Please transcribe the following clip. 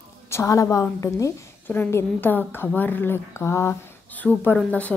చాలా బాగుంటుంది. చూడండి ఎంత కవర్ లెక్క సూపర్ ఉంది అసలు.